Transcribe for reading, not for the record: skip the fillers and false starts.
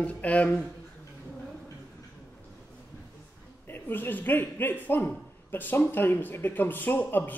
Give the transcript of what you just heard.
And it was great, great fun. But sometimes it becomes so